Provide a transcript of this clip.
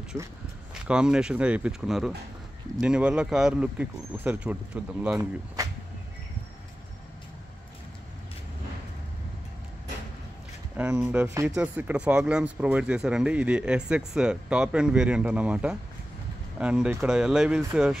కాంబినేషన్గా వేయించుకున్నారు. దీనివల్ల car look ఒకసారి చూద్దాం long view. And features ఇక్కడ fog lamps provide చేశారండి. ఇది SX top end variant అన్నమాట. అండ్ ఇక్కడ ఎల్ఐ వీల్స్.